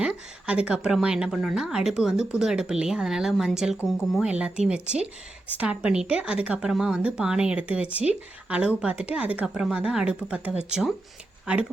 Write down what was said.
அதுக்கப்புறமா என்ன பண்ணோன்னா, அடுப்பு வந்து புது அடுப்பு இல்லையா, அதனால் மஞ்சள் குங்குமம் எல்லாத்தையும் வச்சு ஸ்டார்ட் பண்ணிவிட்டு அதுக்கப்புறமா வந்து பானை எடுத்து வச்சு அளவு பார்த்துட்டு அதுக்கப்புறமா தான் அடுப்பு பற்ற வச்சோம். அடுப்பு.